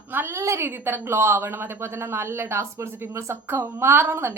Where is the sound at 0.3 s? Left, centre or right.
Right.